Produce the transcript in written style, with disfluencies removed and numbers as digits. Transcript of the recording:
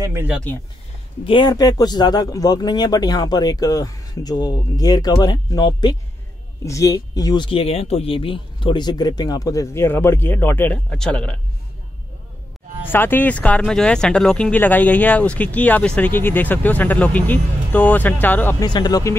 मिल जाती हैं। गियर पे कुछ ज़्यादा वर्क नहीं है, बट यहाँ पर एक जो गियर कवर है नॉब पे ये यूज़ किए गए हैं, तो ये भी थोड़ी सी ग्रिपिंग आपको दे देती है। रबड़ की है, डॉटेड है, अच्छा लग रहा है। साथ ही इस कार में जो है सेंटर लॉकिंग भी लगाई गई है, उसकी की आप इस तरीके की देख सकते हो सेंटर लॉकिंग की। तो चारों अपनी सेंटर लॉकिंग भी।